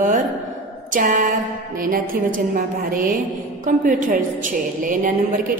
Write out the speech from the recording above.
4. ને એનાથી વજનમાં ભારે કમ્પ્યુટર છે, એટલે એના નંબર કેટલા?